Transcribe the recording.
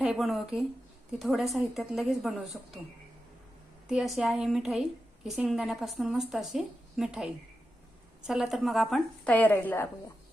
मिठाई बनवू की ती थोड्या साहित्यात लगेच बनवू शकतो. ती अशी आहे मिठाई की शेंगदाण्यापासून मस्त अशी मिठाई. चला तर मग आपण तयारीला लागूया.